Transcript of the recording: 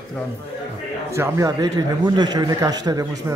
Dran. Sie haben ja wirklich eine wunderschöne Gaststätte, muss man